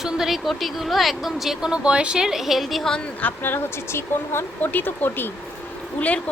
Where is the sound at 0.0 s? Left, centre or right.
Centre.